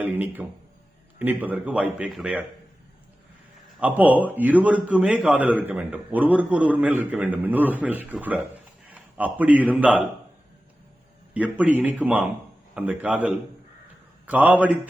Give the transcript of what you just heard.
இனிக்கும்? இனிப்பதற்கு வாய்ப்பே கிடையாது. அப்போ இருவருக்குமே காதல் இருக்க வேண்டும். ஒருவருக்கு ஒருவர் மேல் இருக்க வேண்டும், இன்னொருவர் மேல் இருக்கக்கூடாது. அப்படி இருந்தால் எப்படி இனிக்குமாம் அந்த காதல்? காவடி.